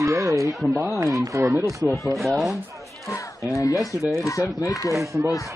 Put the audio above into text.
combined for middle school football. And yesterday, the 7th and 8th graders from both